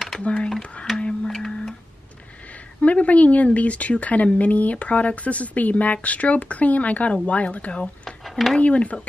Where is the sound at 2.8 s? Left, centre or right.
Left.